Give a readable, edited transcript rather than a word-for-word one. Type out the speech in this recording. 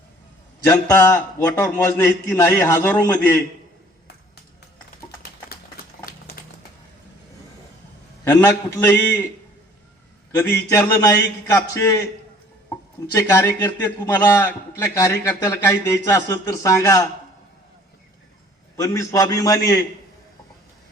जनता बोटावर मोजण्या इतकी नाही, हजारोमध्ये आहे. यांना कुठलंही कधी विचारलं नाही की कापसे तुमचे कार्यकर्ते, तुम्हाला कुठल्या कार्यकर्त्याला काही द्यायचं असेल तर सांगा, पण मी स्वाभिमानी आहे.